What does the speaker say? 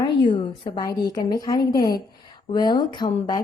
Are you? สบายดีกันไหมคะเด็กๆ Welcome back.